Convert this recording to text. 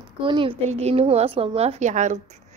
تكوني بتلقي إنه هو أصلا ما في عرض.